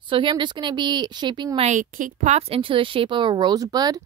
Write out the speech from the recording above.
So here I'm just going to be shaping my cake pops into the shape of a rosebud.